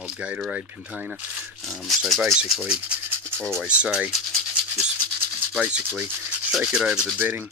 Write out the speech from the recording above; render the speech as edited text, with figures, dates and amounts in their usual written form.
Old Gatorade container. So basically, I always say, just basically shake it over the bedding.